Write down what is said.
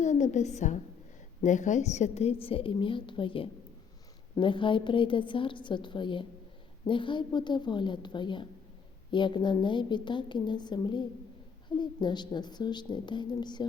На небеса, нехай святиться ім'я Твоє, нехай прийде царство Твоє, нехай буде воля Твоя, як на небі, так і на землі. Хліб наш насущний дай нам сьогодні.